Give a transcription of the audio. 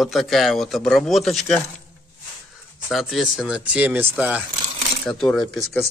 Вот такая вот обработочка. Соответственно, те места, которые